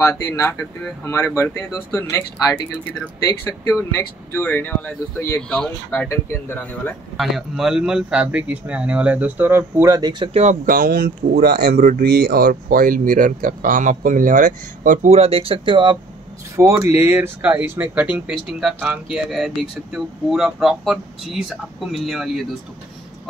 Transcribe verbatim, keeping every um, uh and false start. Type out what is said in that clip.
बातें ना करते हुए हमारे बढ़ते हैं दोस्तों नेक्स्ट आर्टिकल की तरफ। देख सकते हो नेक्स्ट जो रहने वाला है दोस्तों ये गाउन पैटर्न के अंदर आने वाला है, आने मलमल फैब्रिक इसमें आने वाला है दोस्तों। और पूरा देख सकते हो आप गाउन पूरा एम्ब्रॉयडरी और फॉइल मिरर का काम आपको मिलने वाला है। और पूरा देख सकते हो आप फोर लेयर्स का इसमें कटिंग पेस्टिंग का काम किया गया है। देख सकते हो पूरा प्रॉपर चीज आपको मिलने वाली है दोस्तों।